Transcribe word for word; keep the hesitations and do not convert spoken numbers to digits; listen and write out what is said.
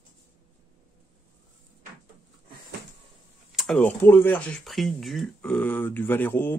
Alors, pour le vert, j'ai pris du, euh, du Vallejo.